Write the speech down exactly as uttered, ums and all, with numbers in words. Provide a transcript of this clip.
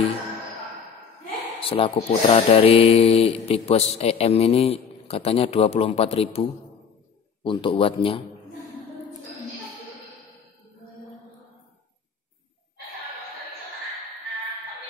Selaku putra dari Big Boss E M ini katanya dua puluh empat ribu untuk wattnya.